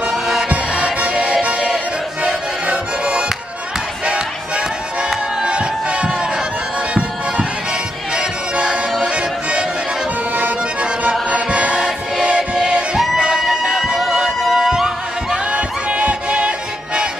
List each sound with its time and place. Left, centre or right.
0.1 s music: centre
0.9 s music: right
2.6 s music: right
6.9 s bagpipes: right
8.1 s music: centre
10.3 s accordion: right
11.2 s music: right
11.7 s choir: centre
13.4 s a sound: centre
14.4 s music: centre
15.5 s music: right